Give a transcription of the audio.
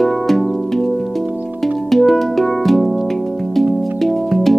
(no speech)